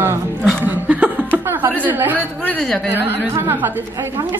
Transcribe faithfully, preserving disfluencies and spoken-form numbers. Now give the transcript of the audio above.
하나 가지실래요? 뿌리듯이, 뿌리듯이 약간 이런, 이런 식으로. 하나 가지실, 아니, 한.